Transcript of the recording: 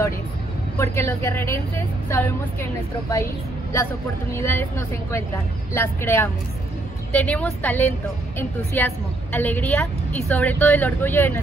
Porque los guerrerenses sabemos que en nuestro país las oportunidades no se encuentran, las creamos. Tenemos talento, entusiasmo, alegría y sobre todo el orgullo de nuestro